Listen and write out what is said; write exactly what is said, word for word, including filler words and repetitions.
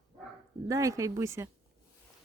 Дай хай Буся.